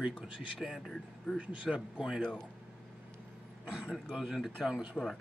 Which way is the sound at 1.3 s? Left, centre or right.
Centre.